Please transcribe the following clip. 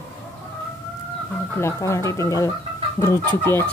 Ini belakang nanti tinggal gerujuk ya.